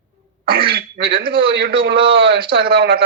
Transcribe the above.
మీరు ఎందుకు యూట్యూబ్ లో, ఇన్స్టాగ్రామ్ లో?